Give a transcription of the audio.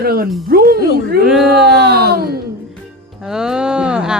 ริญรุ่งเรือง เออ